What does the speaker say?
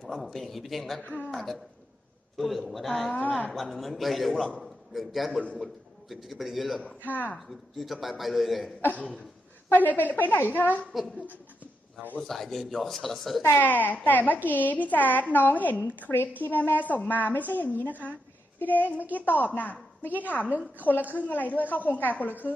ว่าผมเป็นอย่างนี้พี่เท่งก็ ค่ะ อาจจะช่วยเหลือผมก็ได้ใช่ไหมวันหนึ่งมันไม่มีใครรู้หรอก อย่างแจ๊สหมดติดที่เป็นอย่างนี้เหรอ ค่ะ คือที่จะไปไปเลยไง ไปเลยไปไหนคะ เราก็สายเยินยอสารเสริญ แต่เมื่อกี้พี่แจ๊คน้องเห็นคลิปที่แม่แม่ส่งมาไม่ใช่อย่างนี้นะคะ พี่เด้งเมื่อกี้ตอบน่ะเมื่อกี้ถามเรื่องคนละครึ่งอะไรด้วยเข้าโครงการคนละครึ่ง